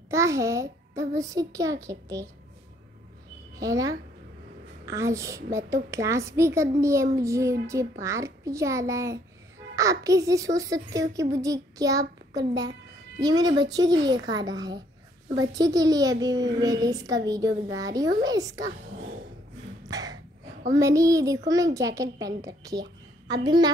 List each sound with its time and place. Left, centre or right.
0.1 s a woman's voice: centre
3.5 s a woman's voice: centre
19.9 s a sound: centre
20.7 s a woman's voice: centre